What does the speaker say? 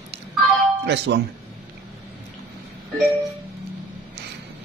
Suang.